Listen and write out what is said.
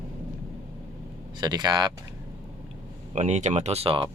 สวัสดีครับ วันนี้จะมาทดสอบ